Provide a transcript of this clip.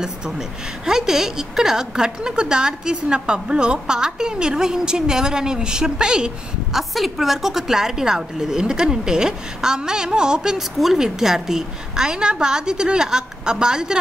తెలుస్తుంది. అయితే ఇక్కడ ఘటనకు దారితీసిన పబ్లో పార్టీ నిర్వహించింది ఎవరనే విషయంపై అస్సలు ఇప్పటి వరకు ఒక క్లారిటీ రావట్లేదు. ఎందుకనంటే ఆ అమ్మాయి ఏమో ఓపెన్ స్కూల్ విద్యార్థి అయినా బాధితురాలు.